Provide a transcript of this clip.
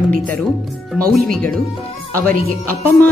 ಪಂಡಿತರು, ಮೌಲ್ವಿಗಳು ಅವರಿಗೆ ಅಪಮಾನ.